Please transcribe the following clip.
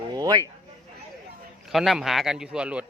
ย เขานำหากันอยู่ทั่วรถ